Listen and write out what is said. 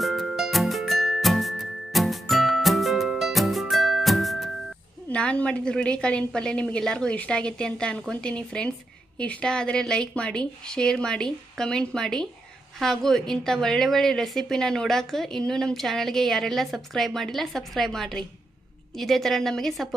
ನಾನು ಮಾಡಿದ ಹುರುಳಿಕಾಳಿನ ಪಲ್ಯ ನಿಮಗೆಲ್ಲರಿಗೂ ಇಷ್ಟ ಆಗೈತೆ ಅಂತ ಅನ್ಕೊತೀನಿ ಫ್ರೆಂಡ್ಸ್. ಇಷ್ಟ ಆದರೆ ಲೈಕ್ ಮಾಡಿ, ಶೇರ್ ಮಾಡಿ, ಕಮೆಂಟ್ ಮಾಡಿ. ಹಾಗೂ ಇಂಥ ಒಳ್ಳೆ ಒಳ್ಳೆ ರೆಸಿಪಿನ ನೋಡೋಕೆ ಇನ್ನೂ ನಮ್ಮ ಚಾನಲ್ಗೆ ಯಾರೆಲ್ಲ ಸಬ್ಸ್ಕ್ರೈಬ್ ಮಾಡಿಲ್ಲ, ಸಬ್ಸ್ಕ್ರೈಬ್ ಮಾಡಿರಿ. ಇದೇ ಥರ ನಮಗೆ ಸಪೋರ್ಟ್.